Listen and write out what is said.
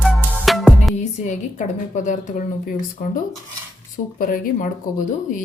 ತುಂಬಾ ಈಸಿಯಾಗಿ ಕಡಿಮೆ ಪದಾರ್ಥಗಳನ್ನ ಉಪಯೋಗಿಸ್ಕೊಂಡು ಸೂಪರಾಗಿ ಮಾಡ್ಕೋಬೋದು.